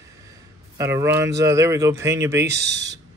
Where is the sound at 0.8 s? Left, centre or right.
Centre.